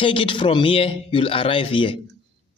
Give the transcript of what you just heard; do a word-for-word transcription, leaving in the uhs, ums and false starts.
Take it from here, you'll arrive here.